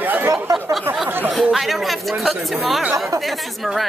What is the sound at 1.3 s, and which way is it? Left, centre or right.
Speech, centre.